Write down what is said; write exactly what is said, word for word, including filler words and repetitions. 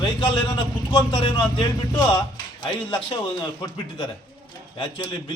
ಸ್ಟ್ರೈಕಲ್ಲಿ ಏನಾರ ಕುತ್ಕೊಂತಾರೇನೋ ಅಂತ ಹೇಳ್ಬಿಟ್ಟು ಐದು ಲಕ್ಷ ಕೊಟ್ಬಿಟ್ಟಿದ್ದಾರೆ ಆ್ಯಕ್ಚುಲಿ. ಬಿಲ್.